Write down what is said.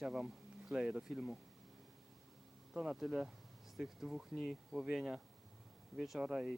Ja Wam wkleję do filmu. To na tyle z tych dwóch dni łowienia wieczora i.